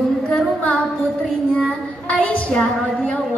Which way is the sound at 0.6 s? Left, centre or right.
Left.